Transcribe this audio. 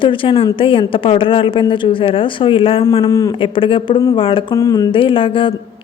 తుడిచాను అంతే, ఎంత పౌడర్ రాలిపోయిందో చూసారా. సో ఇలా మనం ఎప్పటికప్పుడు వాడుకున్న ముందే ఇలాగా.